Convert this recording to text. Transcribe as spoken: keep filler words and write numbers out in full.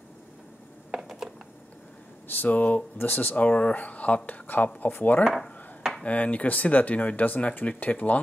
So this is our hot cup of water, and you can see that you know it doesn't actually take long.